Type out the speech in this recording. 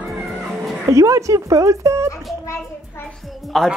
Are you watching Frozen? I